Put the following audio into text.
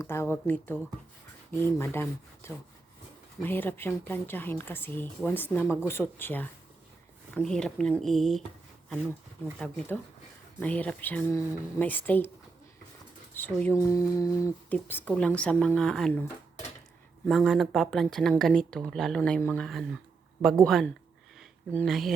Tawag nito ni Madam. So, mahirap siyang plantsahin kasi once na magusot siya, ang hirap niyang ano, yung tawag nito? Mahirap siyang ma-straight. So, yung tips ko lang sa mga ano, mga nagpaplantsa ng ganito, lalo na yung mga ano, baguhan, yung.